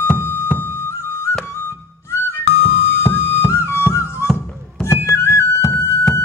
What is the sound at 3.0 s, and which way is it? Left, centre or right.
Flute, left.